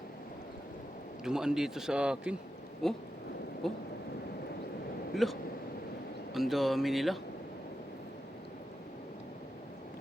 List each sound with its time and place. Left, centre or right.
1.2 s a man's voice: centre
5.1 s a man's voice: centre